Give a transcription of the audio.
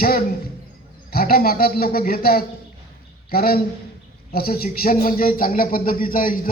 थाटामाटात लोक घेतात, कारण असं शिक्षण म्हणजे चांगल्या पद्धतीचा इथं.